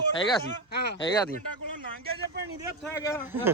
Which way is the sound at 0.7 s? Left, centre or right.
Left.